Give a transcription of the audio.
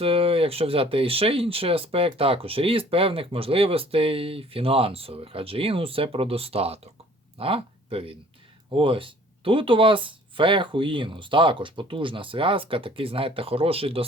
Якщо взяти ще інший аспект, також ріст певних можливостей фінансових, адже Інгус — це про достаток. Да? Відповідно. Ось. Тут у вас Феху Інгус, також потужна зв'язка, такий, знаєте, хороший.